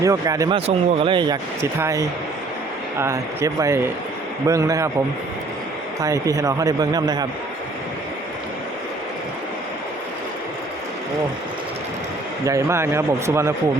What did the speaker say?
มีโอกาสได้มาส่งวัวก็เลยอยากสิถ่าย เก็บไว้เบิ้งนะครับผม ถ่ายพี่ให้น้องเขาได้เบิ้งน้ำนะครับ โอ้ ใหญ่มากนะครับผมสุวรรณภูมิ